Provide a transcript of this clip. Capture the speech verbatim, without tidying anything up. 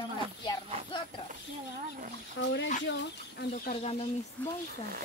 Nosotros. Ahora yo ando cargando mis bolsas.